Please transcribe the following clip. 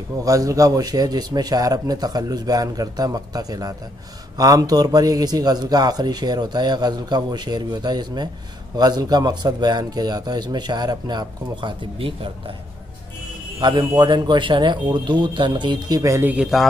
गज़ल का वो शेर जिसमें शायर अपने तखल्लुस बयान करता है मक्ता कहलाता है। आम तौर पर यह किसी गज़ल का आखिरी शेर होता है या गज़ल का वो शेर भी होता है जिसमें गज़ल का मकसद बयान किया जाता है। इसमें शायर अपने आप को मुखातिब भी करता है। अब इम्पोर्टेंट क्वेश्चन है, उर्दू तनकीद की पहली किताब।